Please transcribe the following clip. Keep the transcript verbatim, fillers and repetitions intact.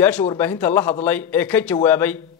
Yaasha warbaahinta la hadlay ee ka jawaabay.